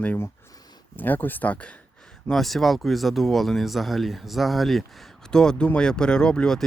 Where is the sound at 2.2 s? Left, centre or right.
Centre.